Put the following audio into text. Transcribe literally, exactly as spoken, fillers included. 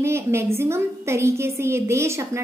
में मैक्सिमम तरीके से ये देश अपना।